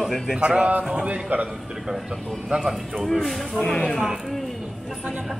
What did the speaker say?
全然違う。殻の上から塗ってるから、ちゃんと中にちょうどいい。うん、なかなか。